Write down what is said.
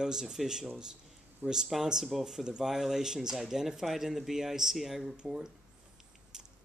Those officials responsible for the violations identified in the BICI report.